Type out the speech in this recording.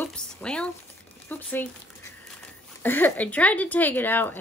Oops, well, oopsie. I tried to take it out.